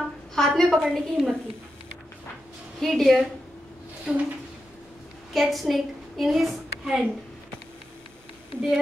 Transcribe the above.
हाथ में पकड़ने की हिम्मत की। He dare to catch snake in his hand. Dare.